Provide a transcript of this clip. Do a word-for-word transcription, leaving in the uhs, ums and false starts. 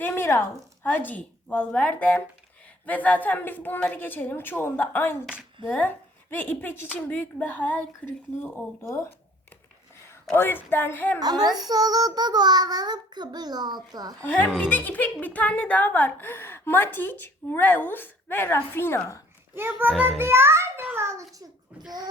Demiral, Hacı, Valverde. Ve zaten biz bunları geçelim. Çoğunda aynı çıktı. Ve İpek için büyük bir hayal kırıklığı oldu. O yüzden hemen... Ama sonunda dualarım kabul oldu. Hem bir de İpek bir tane daha var. Matic, Reus ve Rafinha. Ya bana Evet. niye aynıları çıktı?